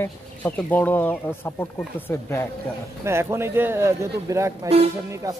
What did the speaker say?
সবচেয়ে বড় সাপোর্ট করতেছে ব্র্যাক। না, এখন এই যে যেহেতু ব্র্যাক মাইগ্রেশন নিয়ে কাজ।